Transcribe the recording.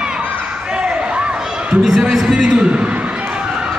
To Mr. Espiritu.